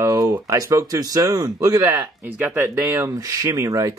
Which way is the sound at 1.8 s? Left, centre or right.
Right.